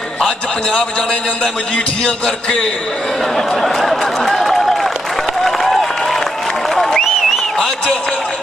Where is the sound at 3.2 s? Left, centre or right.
Centre.